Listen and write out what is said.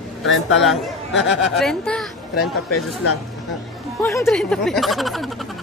30 lang. 30? 30 pesos lang. Parang 30 pesos.